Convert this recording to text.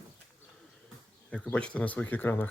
Як ви бачите на своїх екранах,